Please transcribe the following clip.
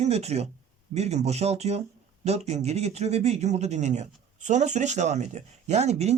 Götürüyor. Bir gün boşaltıyor. 4 gün geri getiriyor ve bir gün burada dinleniyor. Sonra süreç devam ediyor. Yani birinci